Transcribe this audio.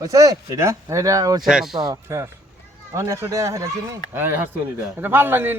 হয়েছে। এটা এটা হচ্ছে না তো। শেষ। এখন 100 টাকা হারাইছি নি। হ্যাঁ, হাসছো এটা। এটা পারলানি।